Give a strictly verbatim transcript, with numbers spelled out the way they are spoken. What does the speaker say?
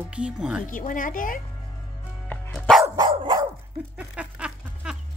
Get one. You get one out there?